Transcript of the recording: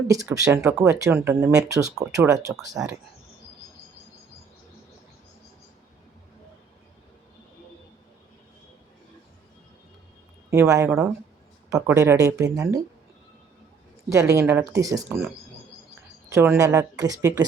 డిస్క్రిప్షన్లోకి వచ్చి ఉంటుంది, మీరు చూడొచ్చు ఒకసారి. ఈ వాయి కూడా పకోడీ రెడీ అయిపోయిందండి. జల్లి గిన్నెలకు తీసేసుకున్నాం. చూడండి ఎలా క్రిస్పీ.